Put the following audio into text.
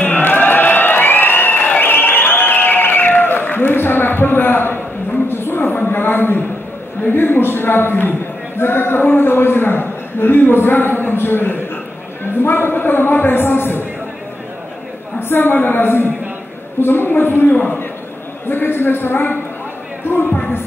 نو انشاءالله خپل دا زموږ چې څومره فنکاران دي، د ډېر مشکلات کې دي، ځکه کرونا د وجې نه د دوی روزګار ختم شوی دی. زما ته پته ده، ما ته احساس دی، اکثر ما له راځي، خو زموږ مجبوري وه، ځکه چې ریسټورانټ ټول پاکستان.